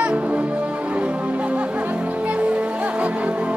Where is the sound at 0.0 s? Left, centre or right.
Right.